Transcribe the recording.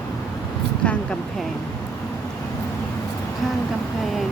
ข้างกำแพง ข้างกำแพง